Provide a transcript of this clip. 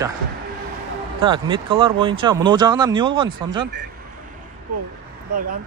Так, меткалар боюнча мынау жагынан эмне болгон, Исламжан? Бул.